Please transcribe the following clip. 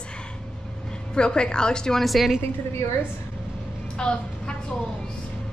Real quick, Alex, do you want to say anything to the viewers? I love pretzels.